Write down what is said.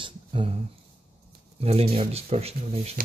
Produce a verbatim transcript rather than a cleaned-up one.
Uh, the linear dispersion relation.